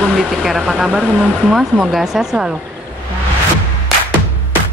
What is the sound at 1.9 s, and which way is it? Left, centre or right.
Speech, centre.